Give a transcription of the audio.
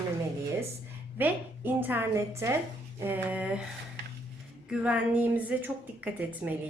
Ve internette güvenliğimize çok dikkat etmeliyiz.